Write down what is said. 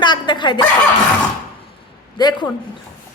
ডাক দেখায়, দেখুন দেখুন।